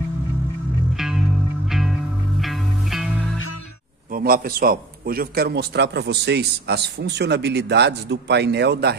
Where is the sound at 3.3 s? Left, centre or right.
Left.